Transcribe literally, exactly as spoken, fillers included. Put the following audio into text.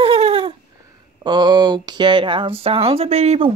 Okay, that sounds a bit even.